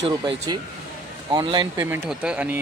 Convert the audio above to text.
रुपयाची online payment होतं आणि.